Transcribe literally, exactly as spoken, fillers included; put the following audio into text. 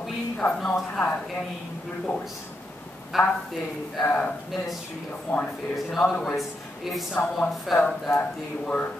We have not had any reports at the uh, Ministry of Foreign Affairs. In other words, if someone felt that they were